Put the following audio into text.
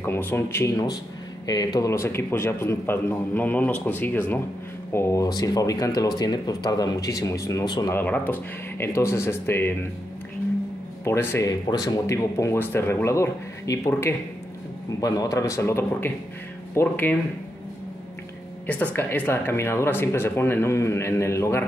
Como son chinos, todos los equipos ya pues no los consigues, ¿no? O si el fabricante los tiene, pues tarda muchísimo y no son nada baratos. Entonces, por ese motivo pongo este regulador. ¿Y por qué? Bueno, otra vez el otro por qué. Porque esta caminadora siempre se pone en el hogar.